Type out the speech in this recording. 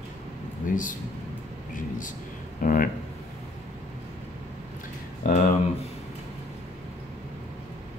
These, jeez. All right.